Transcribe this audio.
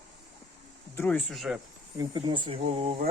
Другий сюжет. Він підносить голову вверх.